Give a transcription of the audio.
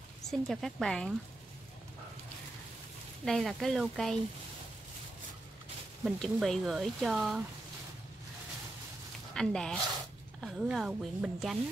Xin chào các bạn. Đây là cái lô cây mình chuẩn bị gửi cho anh Đạt ở huyện Bình Chánh.